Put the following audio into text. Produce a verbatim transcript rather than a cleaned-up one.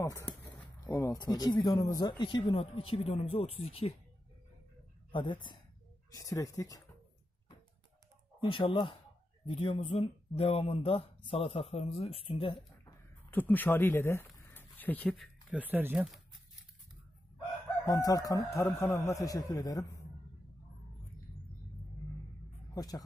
Altı. on altı İki bidonumuza, iki bidon, iki bidonumuza otuz iki adet şitil ektik. İnşallah videomuzun devamında salatalıklarımızı üstünde tutmuş haliyle de çekip göstereceğim. Mantar Tarım kanalına teşekkür ederim. Hoşça kalın.